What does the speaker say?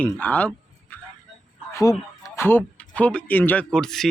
আর খুব খুব খুব এনজয় করছি।